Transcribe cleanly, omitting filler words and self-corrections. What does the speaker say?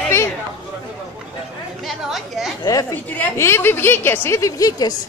Εμένα όχι, Έφη. Ήδη βγήκες, ήδη βγήκες.